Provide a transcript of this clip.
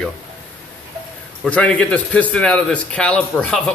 We're trying to get this piston out of this caliper off of